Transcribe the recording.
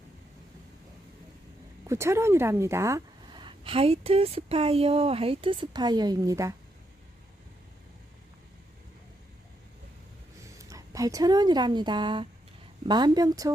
9,000원이랍니다. 하이트 스파이어, 하이트 스파이어입니다. 8,000원이랍니다. 만병초.